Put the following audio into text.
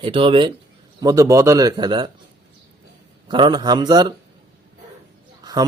এটা হবে মধ্যে বদলের কায়দা, কারণ হামজার।